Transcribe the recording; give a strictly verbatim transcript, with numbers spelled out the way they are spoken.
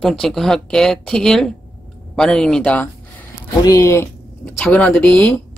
큼직하게 튀길 마늘입니다. 우리 작은 아들이.